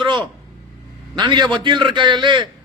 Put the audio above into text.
ನನಗೆ ವಕೀಲರ ಕೈಯಲ್ಲಿ.